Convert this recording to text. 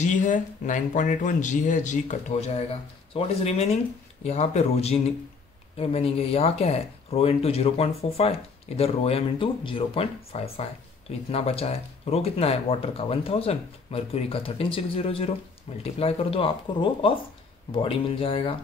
जी है 9.81, जी है, जी कट हो जाएगा। So what is remaining, यहाँ पे रो जी रिमेनिंग है। यहाँ क्या है, रो इंटू 0.45, इधर रो एम इंटू 0.55, तो इतना बचा है। रो कितना है वाटर का 1000, मर्क्यूरी का 13600, मल्टीप्लाई कर दो, आपको रो ऑफ बॉडी मिल जाएगा।